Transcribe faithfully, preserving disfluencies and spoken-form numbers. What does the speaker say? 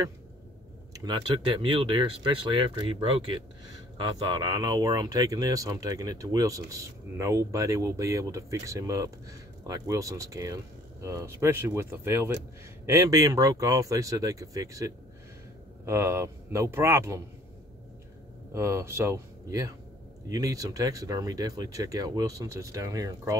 When I took that mule deer, especially after he broke it, I thought, I know where I'm taking this. I'm taking it to Wilson's. Nobody will be able to fix him up like Wilson's can, uh, especially with the velvet and being broke off. They said they could fix it. Uh, no problem. Uh, so, yeah, you need some taxidermy, definitely check out Wilson's. It's down here in Crawford.